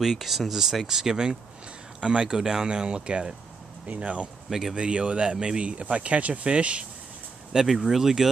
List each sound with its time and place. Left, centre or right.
0.0 s speech: centre; by 4.3 s right
4.5 s speech: centre
4.7 s speech: centre
7.5 s speech: centre